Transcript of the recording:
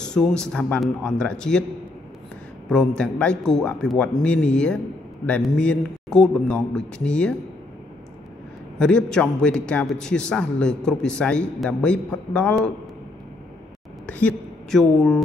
សួងស្ថាប័នអន្តរជាតិ ព្រមទាំងដៃគូអភិវឌ្ឍន៍នានាដែលមានគោលបំណងដូចគ្នា រៀបចំវេទិកាវិទ្យាសាស្ត្រលើគ្រប់វិស័យដើម្បីផ្ដល់ធាតុចូល។